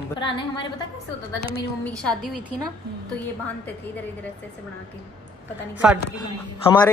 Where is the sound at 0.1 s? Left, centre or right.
Centre.